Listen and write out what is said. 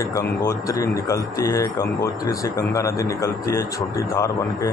गंगोत्री निकलती है, गंगोत्री से गंगा नदी निकलती है छोटी धार बनके।